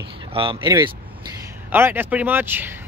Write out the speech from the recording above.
Anyways, all right, that's pretty much.